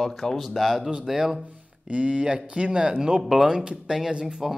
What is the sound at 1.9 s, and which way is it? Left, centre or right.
Speech, right.